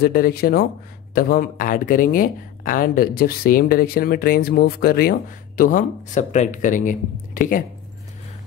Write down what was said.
Direction हो तब हम ऐड करेंगे, एंड जब सेम डायरेक्शन में ट्रेन्स मूव कर रही हो तो हम सब्ट्रैक्ट करेंगे, ठीक है।